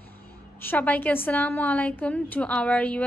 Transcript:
সবাইকে আসসালামু আলাইকুম to our.